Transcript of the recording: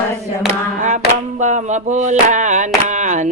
વશમાં. આ બમ બમ ભોલાના.